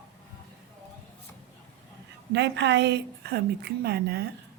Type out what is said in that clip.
ได้ไพ่ Hermit ขึ้นมานะ